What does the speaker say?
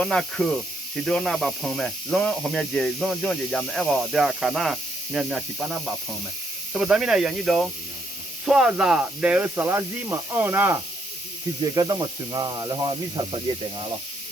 Nar keuq, tiqdeuq nar bafpanq mae. Zanr ghawqmya jeq zanr janr jeq jav mae. Aerkhawf aqdui aqkaq nar myaqmyaq tiqpav nar bafpanq mae. Teubaqda mirnae aqyuif aqnyir deuq, tsawrhaqzaq daef-eu saflar zir maqanr-eu nar, tiqjeq gardanr maqtsoeq nga laer haw mirtsaq saqjaev taef nga lawr.